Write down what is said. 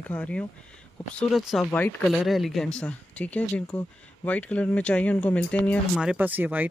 दिखा रही हूँ, खूबसूरत सा वाइट कलर है, एलिगेंट सा, ठीक है। जिनको वाइट कलर में चाहिए उनको मिलते नहीं है, हमारे पास ये वाइट।